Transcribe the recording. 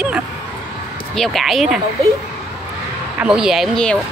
Gieo cải nè. Ông bảo vệ cũng gieo.